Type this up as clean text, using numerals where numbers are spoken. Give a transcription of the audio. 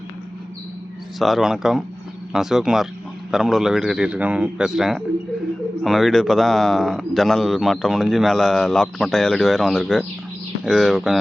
Sir வணக்கம், நான் சிவகுமார், பெரம்பலூரில் வீடு கட்டிகிட்டு இருக்கேன் பேசுகிறேன். நம்ம வீடு இப்போ தான் ஜன்னல் மாற்றம் முடிஞ்சு மேலே லாஃப்ட் மட்டும் 7 அடி உயரம் வந்திருக்கு. இது கொஞ்சம்.